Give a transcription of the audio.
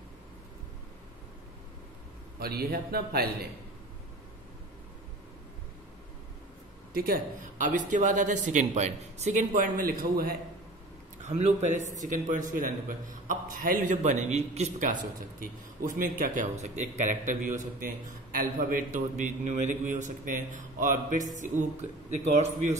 और ये है अपना फाइल नेम, ठीक है। अब इसके बाद आता है second point. Second point में लिखा हुआ है, हम लोग पहले सेकंड पॉइंट पे जाने पर, अब फाइल जब बनेगी किस प्रकार से हो सकती है, उसमें क्या क्या हो सकती है। एक कैरेक्टर भी हो सकते हैं, अल्फाबेट तो भी, न्यूमेरिक भी हो सकते हैं, और बिट्स रिकॉर्ड्स भी हो।